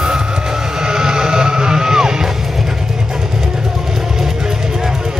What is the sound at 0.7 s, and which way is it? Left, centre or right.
Music, centre.